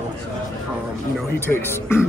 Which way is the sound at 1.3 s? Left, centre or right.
Centre.